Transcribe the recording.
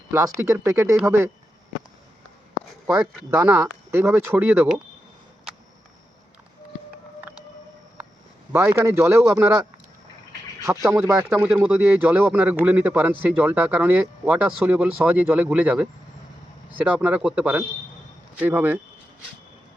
প্লাস্টিকের প্যাকেটে এইভাবে কয়েক দানা এইভাবে ছড়িয়ে দেব, বা এখানে জলেও আপনারা হাফ চামচ বা এক চামচের মতো দিয়ে এই জলেও আপনারা গুলে নিতে পারেন সেই জলটা, কারণ এ ওয়াটার সলিউবল, সহজেই জলে গুলে যাবে, সেটা আপনারা করতে পারেন এইভাবে।